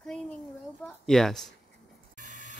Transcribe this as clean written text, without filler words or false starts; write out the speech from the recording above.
Cleaning robot? Yes.